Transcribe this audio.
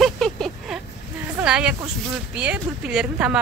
Біздің Аякуш бөпе, бөпелердің тамағы.